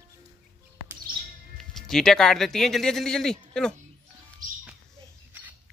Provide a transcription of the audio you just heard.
चींटे काट देती हैं, जल्दी जल्दी जल्दी चलो।